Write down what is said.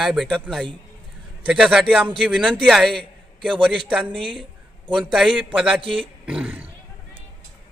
भेटत नाही. त्याच्यासाठी आमची विनंती आहे की वरिष्ठांनी कोणत्याही पदाची.